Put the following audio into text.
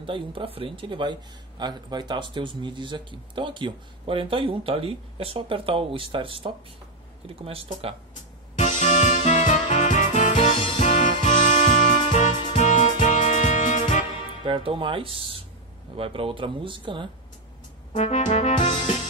41 para frente, ele vai estar os teus MIDIs aqui. Então aqui, ó, 41 tá ali, é só apertar o Start Stop que ele começa a tocar. Aperta o mais, vai para outra música, né?